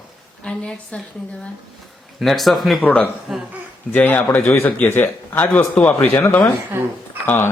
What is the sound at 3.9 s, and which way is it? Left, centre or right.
Speech, left.